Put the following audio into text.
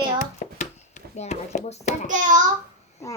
내가 아직 못 살아. 볼게요.